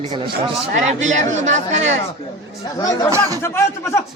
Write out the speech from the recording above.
আরে প্লেয়ার মাঝখানে।